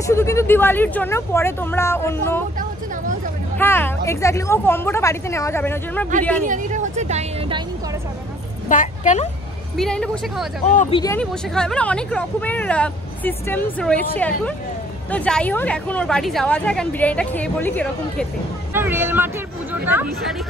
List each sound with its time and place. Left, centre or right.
0.0 s speech: centre
3.5 s speech: centre
6.4 s speech: right
8.6 s speech: left
9.8 s speech: centre
10.7 s speech: left
11.0 s speech: centre
18.7 s speech: centre